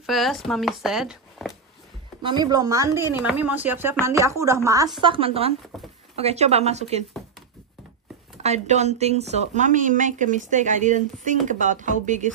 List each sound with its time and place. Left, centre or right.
0.0 s speech: centre
2.2 s a woman's voice: centre
8.4 s a woman's voice: right